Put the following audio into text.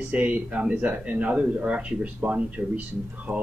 Is that, and others are actually responding to a recent call.